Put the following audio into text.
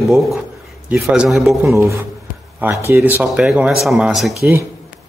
Reboco e fazer um reboco novo. Aqui eles só pegam essa massa aqui.